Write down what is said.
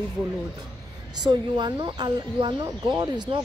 Evil load. So you are not, God is not.